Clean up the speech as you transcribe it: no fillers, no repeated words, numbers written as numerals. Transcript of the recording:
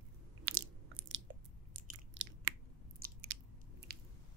(no speech)